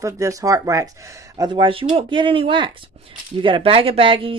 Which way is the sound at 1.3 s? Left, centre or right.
Right.